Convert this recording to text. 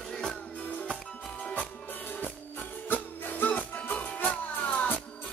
Cumbia, cumbia, cumbia.